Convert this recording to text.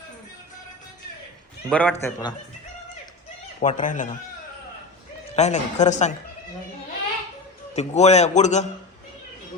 बरं वाटतंय तुला? पोट राहिलं का? राहिलं का? खरं सांग. ते गोळ्या गुडग.